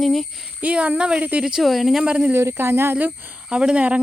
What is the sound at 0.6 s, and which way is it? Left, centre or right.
Speech, centre.